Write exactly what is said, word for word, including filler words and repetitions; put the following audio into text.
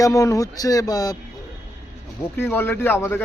কেমন হচ্ছে বা? বুকিং অলরেডি আমাদের।